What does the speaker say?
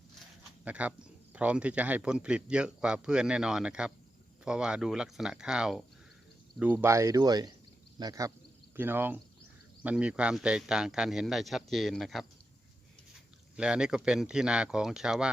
นะครับ พร้อมที่จะให้ผลผลิตเยอะกว่าเพื่อนแน่นอนนะครับ เพราะว่าดูลักษณะข้าว ดูใบด้วย นะครับ พี่น้อง มันมีความแตกต่างกันเห็นได้ชัดเจนนะครับ และอันนี้ก็เป็นที่นาของชาวบ้าน